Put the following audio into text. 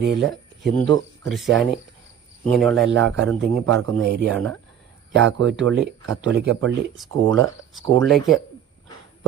ഏരിയയിൽ ഹിന്ദു, ക്രിസ്ത്യാനി ഇങ്ങനെയുള്ള എല്ലാ ആൾക്കാരും തിങ്ങിപ്പാർക്കുന്ന ഏരിയയാണ്. യാക്കോബൈറ്റ് പള്ളി, കത്തോലിക്ക പള്ളി, സ്കൂളിലേക്ക്.